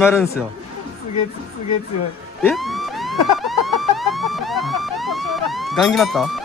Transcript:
まるんすよ。すげえすげえ強い。え？ガン決まった？